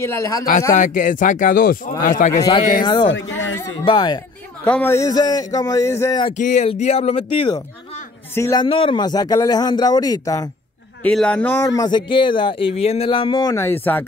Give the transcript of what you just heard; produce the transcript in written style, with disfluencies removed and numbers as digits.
Hasta que saca dos. Hasta que saquen a dos. Vaya. Como dice aquí el diablo metido. Si la Norma saca a la Alejandra ahorita y la Norma se queda y viene la mona y saca.